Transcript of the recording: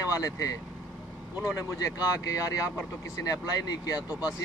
वाले थे, उन्होंने मुझे कहा कि यार यहाँ पर तो किसी ने अप्लाई नहीं किया, तो बस।